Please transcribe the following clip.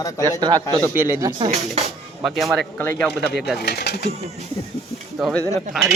Tractor હાંકતો તો પેલે દિવસે એટલે. બાકી અમારે કલઈ બધા ભેગા જ હોય. તો હવે છે ને થારી.